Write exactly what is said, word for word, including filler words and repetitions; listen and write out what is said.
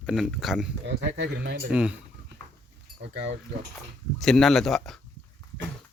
อันนั้นขัน เออใครใครขึ้นไหม อืม เอากาวหยอด เส้นนั้นแหละตัว